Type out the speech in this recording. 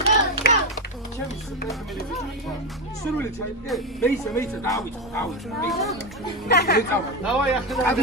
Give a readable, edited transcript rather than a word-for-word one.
ჩემი სუპერ გმირი ბიჭი. სურვილი ჩაიფიქრე? მე ისე დავიწყო, მე წავა. დავაი ახლა.